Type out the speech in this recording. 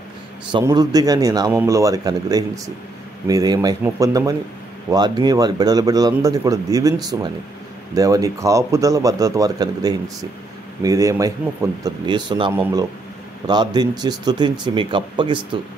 సమృద్ధిగా నీ నామంలో వారికి అనుగ్రహించి మీరే మహిమ పొందమని, వారిని వారి బిడ్డల బిడ్డలందరినీ కూడా దీవించమని, దేవని కాపుదల భద్రత వారికి అనుగ్రహించి మీరే మహిమ పొందుతారు. యేసునామంలో ప్రార్థించి స్తుతించి మీకు అప్పగిస్తూ.